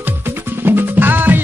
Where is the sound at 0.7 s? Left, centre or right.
Right.